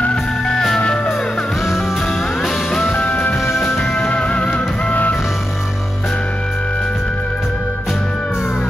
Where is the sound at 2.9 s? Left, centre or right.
Left.